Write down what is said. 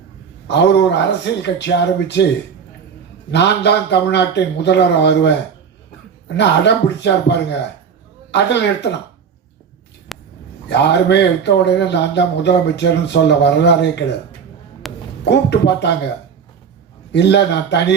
அவர் ஒரு அரசியல் கட்சி ஆரம்பித்து நான் தான் தமிழ்நாட்டின் முதல்வர் வருவேன் என்ன அடம் பிடிச்சார் பாருங்க, அதில் நிறுத்தணும். யாருமே எடுத்த உடனே நான் தான் முதலமைச்சர்னு சொல்ல வரலாறே கிடையாது. கூப்பிட்டு பார்த்தாங்க, இல்லை நான் தனி.